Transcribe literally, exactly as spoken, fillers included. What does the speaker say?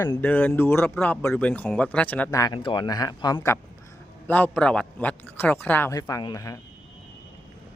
เดินดูรอบๆบริเวณของวัดราชนัดดากันก่อนนะฮะ พร้อมกับ เล่าประวัติวัดคร่าวๆให้ฟังนะฮะ